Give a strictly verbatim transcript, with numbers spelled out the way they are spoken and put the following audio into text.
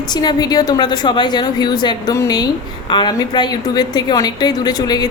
দিচ্ছি না ভিডিও, তোমরা তো সবাই জানো ভিউজ একদম নেই, আর আমি প্রায় ইউটিউবের থেকে অনেকটাই দূরে চলে গেছি।